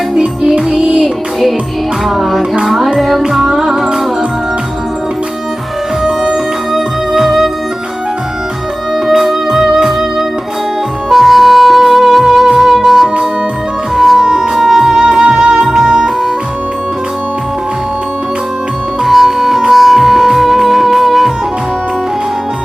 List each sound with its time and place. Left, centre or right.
1.0 s music: centre
6.7 s music: centre
9.2 s music: centre
14.3 s music: right
14.6 s music: centre
15.0 s music: right
15.7 s music: right
19.0 s music: centre